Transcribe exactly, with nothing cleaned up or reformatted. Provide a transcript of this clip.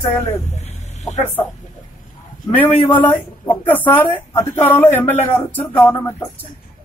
చేయలేదు. ఒకటిసారి మేము ఇవాళ ఒక్కసారి అధికారంలో ఎమ్మెల్యే గారు వచ్చారు, గవర్నమెంట్ వచ్చింది.